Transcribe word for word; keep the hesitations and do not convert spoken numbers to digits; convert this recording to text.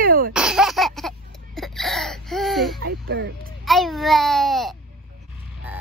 Say, I burped. I burped.